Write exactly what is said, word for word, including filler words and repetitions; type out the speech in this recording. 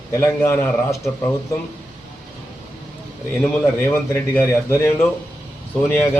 తెలంగాణ రాష్ట్ర ప్రభుత్వం ఎనుముల రేవంత్ రెడ్డి గారి ఆధ్వర్యంలో సోనియా.